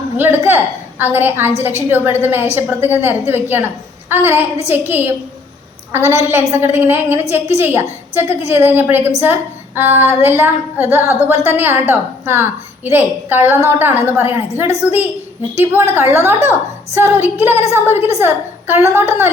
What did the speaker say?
നിങ്ങളെടുക്ക്. അങ്ങനെ 5 ലക്ഷം രൂപ എടുത്ത് മേശപ്പുറത്ത് ഇങ്ങനെ നിരത്തി വെക്കുകയാണ്. അങ്ങനെ ഇത് ചെക്ക് ചെയ്യും. അങ്ങനെ ഒരു ലെൻസൊക്കെ എടുത്ത് ഇങ്ങനെ ഇങ്ങനെ ചെക്ക് ചെയ്യുക. ചെക്കൊക്കെ ചെയ്ത് കഴിഞ്ഞപ്പോഴേക്കും സാർ, അതെല്ലാം ഇത് അതുപോലെ തന്നെയാണ് കേട്ടോ. ആ ഇതേ കള്ളനോട്ടാണെന്ന് പറയുകയാണ്. ഇത് കേട്ട് ശ്രുതി ഞെട്ടിപ്പോവാണ്. കള്ളനോട്ടോ സാർ? ഒരിക്കലും അങ്ങനെ സംഭവിക്കില്ല സാർ, കള്ളനോട്ടൊന്നും.